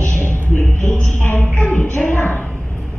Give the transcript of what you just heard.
With KTM Commuter Line.